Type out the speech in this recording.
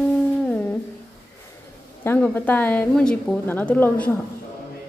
Chẳng có ta muốn gì bù là nó tôi lâu rồi.